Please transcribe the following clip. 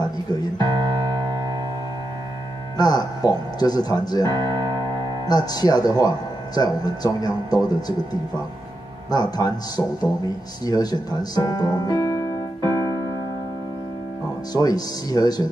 一个音。那嘣就是弹这样，那恰的话，在我们中央哆的这个地方，那弹手哆咪，C 和弦弹手哆咪，所以 C 和弦。